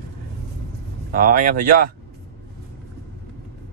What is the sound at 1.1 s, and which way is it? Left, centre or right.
Speech, right.